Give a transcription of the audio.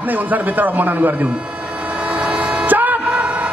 नै हुन्छन्, भित्रबाट मनन गरिदिउँ।